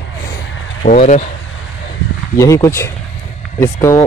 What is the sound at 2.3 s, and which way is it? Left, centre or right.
Speech, centre.